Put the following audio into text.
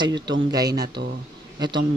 Sa'yo tong guy na to. Itong